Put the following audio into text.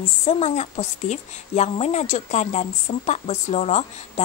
Semangat positif yang menakjubkan dan sempat berseloroh.